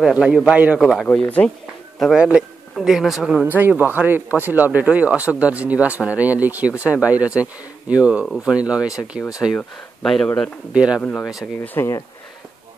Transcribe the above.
तपाईँहरूलाई यो बाहिरको भएको यो चाहिँ तपाईँहरूले देख्न सक्नुहुन्छ। यो भर्खरै पछिल्लो अपडेट हो। यो अशोक दर्जी निवास भनेर यहाँ लेखिएको छ। बाहिर चाहिँ यो ऊ पनि लगाइसकिएको छ, यो बाहिरबाट बेरा पनि लगाइसकेको छ यहाँ।